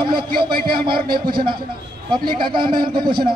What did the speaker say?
हम लोग क्यों बैठे हमारे नहीं पूछना, पब्लिक का काम है उनको पूछना।